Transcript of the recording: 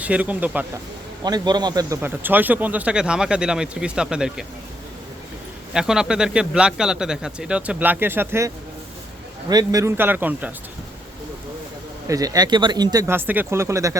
সেরকম দোপাট্টা, অনেক বড় মাপের দোপাট্টা। 650 টাকায় ধামাকা দিলাম এই থ্রি পিসটা আপনাদেরকে। এখন আপনাদেরকে ব্ল্যাক কালারটা দেখাচ্ছি। এটা হচ্ছে ব্ল্যাকের সাথে red maroon colour contrast. এই যে একেবারে ইনটেক ভাঁজ থেকে খুলে খুলে দেখা।